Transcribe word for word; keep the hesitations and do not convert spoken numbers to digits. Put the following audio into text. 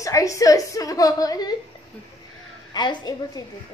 Are so small. I was able to do this.